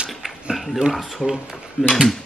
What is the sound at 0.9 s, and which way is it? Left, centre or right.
Speech, centre.